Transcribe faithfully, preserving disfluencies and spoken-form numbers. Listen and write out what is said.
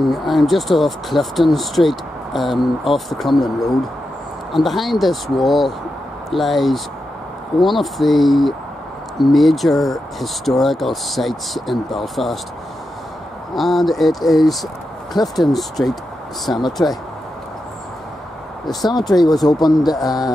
I'm just off Clifton Street, um, off the Crumlin Road, and behind this wall lies one of the major historical sites in Belfast, and it is Clifton Street Cemetery. The cemetery was opened uh,